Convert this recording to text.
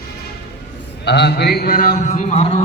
Bring Shri.